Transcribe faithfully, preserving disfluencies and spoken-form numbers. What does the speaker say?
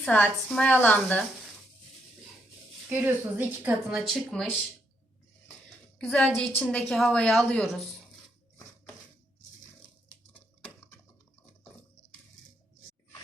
Saat mayalandı. Görüyorsunuz iki katına çıkmış. Güzelce içindeki havayı alıyoruz.